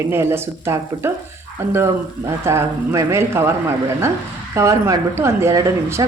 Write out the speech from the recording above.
ಎಣ್ಣೆ ಎಲ್ಲ ಸುತ್ತ ಹಾಕ್ಬಿಟ್ಟು ಒಂದು ಮೇಲೆ ಕವರ್ ಮಾಡಿಬಿಡೋಣ. ಕವರ್ ಮಾಡಿಬಿಟ್ಟು ಒಂದು 2 ನಿಮಿಷ.